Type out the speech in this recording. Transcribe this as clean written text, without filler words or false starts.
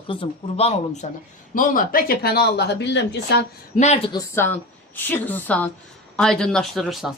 Qızım, qurban olum sənə. Nə olar, bəlkə pənah Allah'a bilirəm ki, sən mərd qızsan, kişi qızsan, aydınlaşdırırsan.